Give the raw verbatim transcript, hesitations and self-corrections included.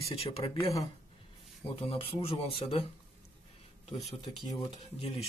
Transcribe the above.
Тысяча пробега. Вот он обслуживался, да? То есть вот такие вот делишки.